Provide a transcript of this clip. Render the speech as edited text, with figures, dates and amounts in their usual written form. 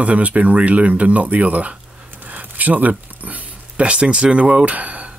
Of them has been relumed and not the other, which is not the best thing to do in the world.